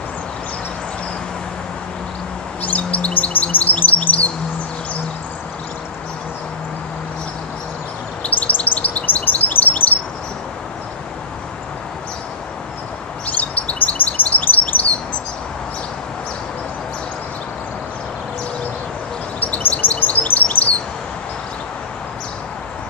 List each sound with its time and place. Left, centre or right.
2.6 s chirp: left
8.2 s chirp: left
13.4 s chirp: left
14.4 s chirp: left
19.4 s bird: left
20.0 s chirp: left